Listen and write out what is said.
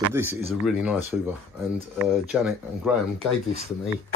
So this is a really nice Hoover, and Janet and Graham gave this to me.